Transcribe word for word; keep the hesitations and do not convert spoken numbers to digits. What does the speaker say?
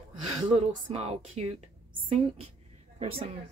Little small cute sink. There's some